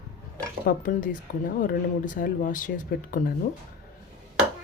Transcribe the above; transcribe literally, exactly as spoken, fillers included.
పప్పును తీసుకున్నా, రెండు మూడు సార్లు వాష్ చేసి పెట్టుకున్నాను.